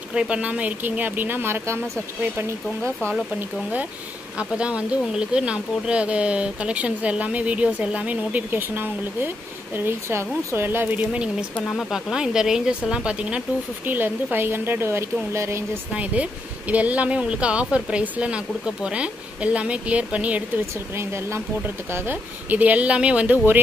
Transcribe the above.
Subscribe பண்ணாமல் இருக்கீங்க அப்படின்னா மறக்காமல் சப்ஸ்கிரைப் பண்ணிக்கோங்க, ஃபாலோ பண்ணிக்கோங்க. அப்போ தான் வந்து உங்களுக்கு நான் போடுற கலெக்ஷன்ஸ் எல்லாமே, வீடியோஸ் எல்லாமே நோட்டிஃபிகேஷனாக உங்களுக்கு ரீச் ஆகும். ஸோ எல்லா வீடியோவுமே நீங்கள் மிஸ் பண்ணாமல் பார்க்கலாம். இந்த ரேஞ்சஸ் எல்லாம் பார்த்தீங்கன்னா 250லேருந்து 500 வரைக்கும் உள்ள ரேஞ்சஸ் தான் இது. இது எல்லாமே உங்களுக்கு ஆஃபர் ப்ரைஸில் நான் கொடுக்க போகிறேன். எல்லாமே கிளியர் பண்ணி எடுத்து வச்சுருக்கிறேன் இதெல்லாம் போடுறதுக்காக. இது எல்லாமே வந்து ஒரே